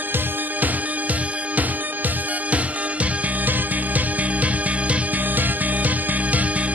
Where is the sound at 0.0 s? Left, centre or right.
Right.